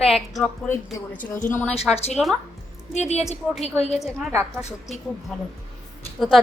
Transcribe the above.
এক ড্রপ করে দিতে বলেছিল, ওই জন্য মনে হয় সারছিল না, দিয়ে দিয়েছি, পুরো ঠিক হয়ে গেছে। এখানে ডাক্তার সত্যিই খুব ভালো। তো তার।